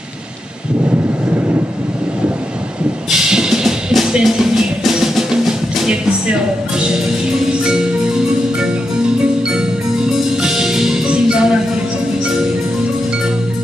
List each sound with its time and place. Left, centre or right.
3.1 s music: centre
3.6 s music: centre
7.7 s music: centre